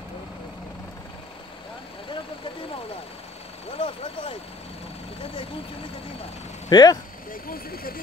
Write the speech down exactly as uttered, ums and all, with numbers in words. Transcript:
תעביר אותו קדימה אולי. לא, לא, שלא תפרק. תתן את העיגול שלי קדימה. איך? את העיגול שלי קדימה.